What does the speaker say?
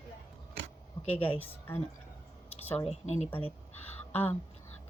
Okay guys, ano, sorry, ninipalit.